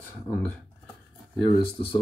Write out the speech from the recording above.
And here is the